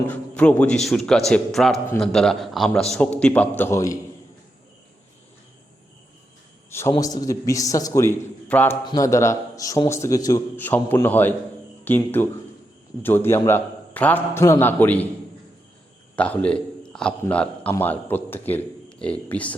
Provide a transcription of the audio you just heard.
প্রভু যিশুর কাছে প্রার্থনা দ্বারা আমরা শক্তিপ্রাপ্ত হই। সমস্ত কিছু বিশ্বাস করি, প্রার্থনা দ্বারা সমস্ত কিছু সম্পূর্ণ হয়। কিন্তু যদি আমরা প্রার্থনা না করি, তাহলে আপনার আমার প্রত্যেকের এই বিশ্বাস।